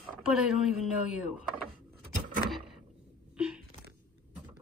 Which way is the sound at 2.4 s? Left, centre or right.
Centre.